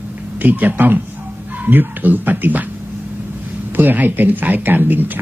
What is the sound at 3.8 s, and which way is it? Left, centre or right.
Speech, right.